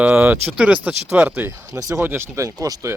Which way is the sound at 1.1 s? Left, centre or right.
Right.